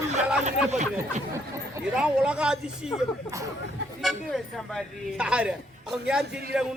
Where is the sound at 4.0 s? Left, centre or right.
Centre.